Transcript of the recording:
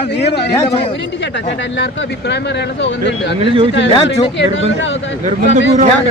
ഒരു മിനിറ്റ് ചേട്ടാ, ചേട്ടാ, എല്ലാവർക്കും അഭിപ്രായം പറയാനുള്ള സ്വാതന്ത്ര്യമുണ്ട്. നിർബന്ധപൂർവ്വം.